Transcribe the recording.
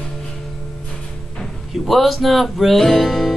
He was not ready.